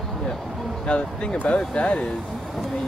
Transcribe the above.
Yeah. Now the thing about that is the